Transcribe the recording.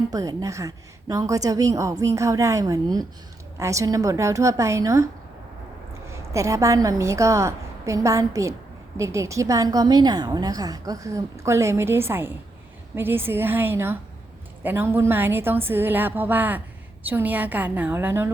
เปิดนะคะ น้องก็จะวิ่งออกวิ่งเข้าได้เหมือน ชนบทเราทั่วไปเนาะ แต่ถ้าบ้านมามีก็เป็นบ้านปิด เด็กๆที่บ้านก็ไม่หนาวนะคะ ก็เลยไม่ได้ใส่ ไม่ได้ซื้อให้เนาะ แต่น้องบุญมานี่ต้องซื้อแล้ว เพราะว่าช่วงนี้อากาศหนาวแล้วเนาะ